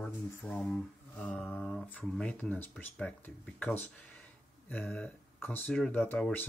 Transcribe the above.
From maintenance perspective, because consider that our